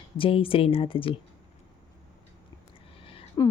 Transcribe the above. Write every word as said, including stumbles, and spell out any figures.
Jay Shrinathji.